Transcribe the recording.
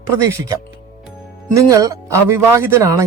പ്രതീക്ഷിക്കാം. നിങ്ങൾ അവിവാഹിതനാണെങ്കിൽ.